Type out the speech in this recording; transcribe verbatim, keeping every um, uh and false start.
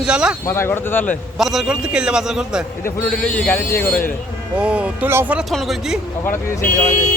জ্বালা। বাজার করতে তাহলে। বাজার করতে কেলে বাজার করতে? এতে ফুল উঠে গাড়ি দিয়ে করে। ও, তুই অফার থন করি কি? অফার দিয়ে।